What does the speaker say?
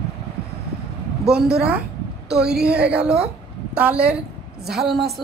বন্ধুরা, তৈরি হয়ে গেল তালের ঝাল মশলা।